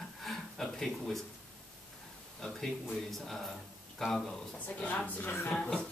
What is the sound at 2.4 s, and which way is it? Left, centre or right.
Speech, centre.